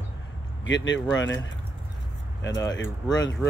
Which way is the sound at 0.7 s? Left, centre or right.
Left.